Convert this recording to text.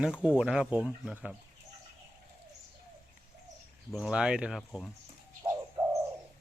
ทั้งคู่นะครับผมนะครับ เบื้องไล่นะครับผม